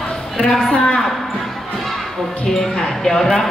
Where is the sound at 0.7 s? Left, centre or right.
Left.